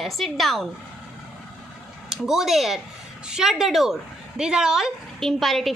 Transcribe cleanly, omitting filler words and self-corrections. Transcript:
Sit down, go there, shut the door. These are all imperative.